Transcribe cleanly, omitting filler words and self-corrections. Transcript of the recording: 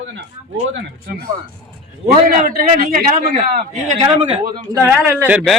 போதும், விட்டுருங்க. ஓதுனா விட்டுருங்க, நீங்க கிளம்புங்க, நீங்க கிளம்புங்க. உங்க வேலை இல்ல. சரி.